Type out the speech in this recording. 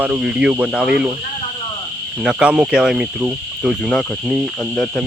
મારો વિડીયો બનાવેલો નકામો કહેવાય મિત્રો. તો જૂનાગઢની અંદર તમે.